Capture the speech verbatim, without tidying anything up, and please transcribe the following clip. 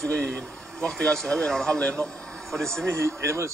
Sugan yihiin waqtigaasoo habeen aanu hadlayno fadhiisimihii ciidamada.